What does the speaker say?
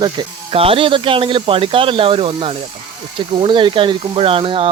ഇതൊക്കെ കാര്യം ഇതൊക്കെ ആണെങ്കിൽ പണിക്കാരെല്ലാവരും ഒന്നാണ് കേട്ടോ. ഉച്ചയ്ക്ക് ഊണ് കഴിക്കാനിരിക്കുമ്പോഴാണ് ആ